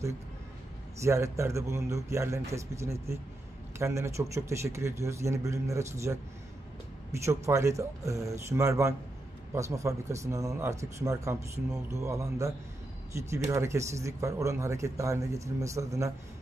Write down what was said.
Ziyaretlerde bulunduk, yerlerini tespitini ettik. Kendilerine çok çok teşekkür ediyoruz. Yeni bölümler açılacak. Birçok faaliyet Sümerbank basma fabrikasının artık Sümer Kampüsü'nün olduğu alanda ciddi bir hareketsizlik var. Oranın hareketli haline getirilmesi adına